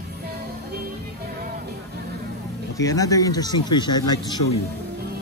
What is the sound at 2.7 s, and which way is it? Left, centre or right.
Speech, centre.